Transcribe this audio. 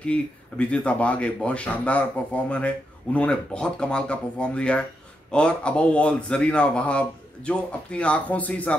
की बिदिता बाग एक बहुत शानदार परफॉर्मर है, उन्होंने बहुत कमाल का परफॉर्म दिया है। और अबव ऑल जरीना वहाब जो अपनी आंखों से ही सारा